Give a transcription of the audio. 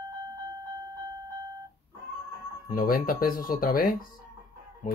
90 pesos otra vez. Muy